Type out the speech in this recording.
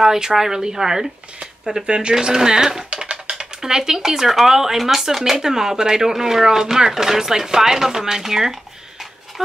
Probably try really hard. But Avengers in that. And I think these are all, I must have made them all, but I don't know where all of them are because there's like 5 of them in here.